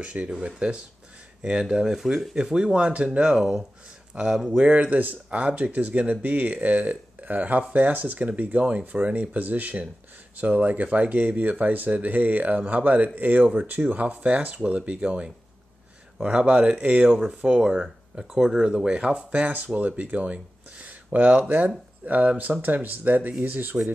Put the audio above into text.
Associated with this. And if we want to know where this object is going to be, at, how fast it's going to be going for any position. So like if I said, hey, how about at A over 2, how fast will it be going? Or how about at A over 4, a quarter of the way, how fast will it be going? Well, that sometimes that the easiest way to